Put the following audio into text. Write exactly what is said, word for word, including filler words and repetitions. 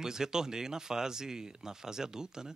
Depois retornei na fase, na fase adulta, né?